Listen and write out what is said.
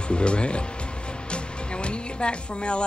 We've ever had. Now, when you get back from L.A.,